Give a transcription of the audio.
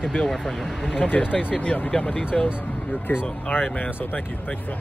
Bill where I'm from. When you come to the States, hit me up. You got my details? Okay. So, all right, man. So thank you. Thank you for.